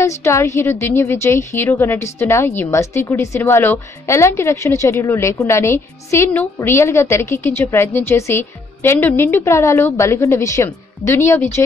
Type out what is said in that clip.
Star hero దునియా విజయ్ హీరోగా నటిస్తున్న ఈ మస్తీగుడి సినిమాలో ఎలాంటి రక్షణ చర్యలు లేకుండానే సీన్ ను రియల్ గా తెరకెక్కించే ప్రయత్నం చేసి రెండు నిండు ప్రాణాలు బలిగొన్న విషయం దునియా విజయ్.